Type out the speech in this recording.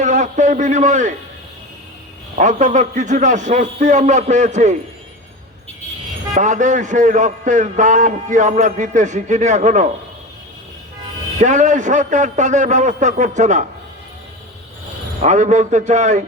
রক্তের বিনিময়ে অন্তত কিছুটা স্বস্তি আমরা পেয়েছি, তাদের সেই রক্তের দাম কি আমরা দিতে শিখিনি এখনো? কেন এই সরকার তাদের ব্যবস্থা করছে না? আমি বলতে চাই।